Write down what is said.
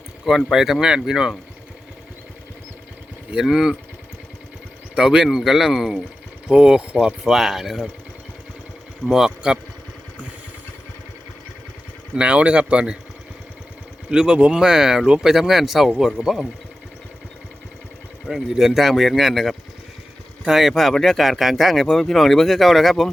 ก่อนไปทำงานพี่น้อง เห็นตะเว็นกำลังโผล่ขอบฟ้านะครับ หมอกครับ หนาวเลยครับตอนนี้ หรือว่าผมมาหลวมไปทำงานเช้าโพดก็บ่ กำลังสิเดินทางไปเฮ็ดงานนะครับ ถ่ายภาพบรรยากาศข้างทางให้พ่อแม่พี่น้องได้เบิ่งคือเก่าแล้วครับผม